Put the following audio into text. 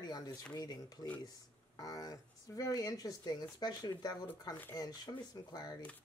On this reading, please. It's very interesting, especially with Devil to come in. Show me some clarity.